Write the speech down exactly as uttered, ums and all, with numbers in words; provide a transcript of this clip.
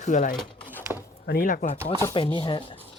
คืออะไร อันนี้หลักๆก็จะเป็นนี่ฮะ